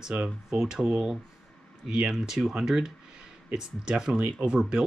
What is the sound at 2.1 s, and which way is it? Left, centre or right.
Speech, centre.